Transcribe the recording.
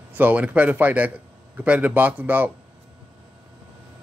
So in a competitive fight, that competitive boxing bout,